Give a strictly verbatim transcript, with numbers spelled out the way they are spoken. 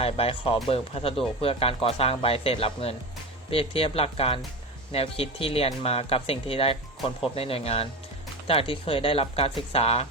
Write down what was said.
ใบขอเบิกพัสดุเพื่อการก่อสร้างใบเสร็จรับเงิน เปรียบเทียบหลักการแนวคิดที่เรียนมากับสิ่งที่ได้ค้นพบในหน่วยงาน จากที่เคยได้รับการศึกษา